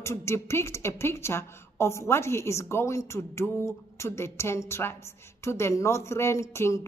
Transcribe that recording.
To depict a picture of what he is going to do to the 10 tribes, to the northern kingdom.